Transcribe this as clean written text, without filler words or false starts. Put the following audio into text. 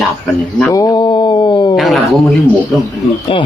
ลับมันนี่นั่ง โอ้ นั่งหลับผมมันเลยหมอบลง เออ